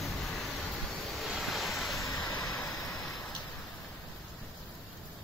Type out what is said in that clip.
(no speech)